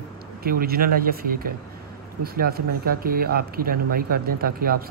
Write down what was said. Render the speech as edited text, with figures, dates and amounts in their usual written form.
कि ओरिजिनल है या फ़ेक है। तो इस लिहाज से मैंने कहा कि आपकी रहनुमाई कर दें ताकि आप।